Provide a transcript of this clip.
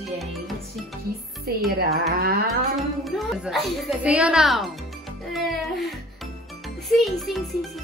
Gente, que será? Sim ou não? É. Sim.